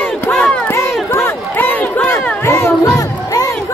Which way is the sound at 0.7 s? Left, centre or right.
Left.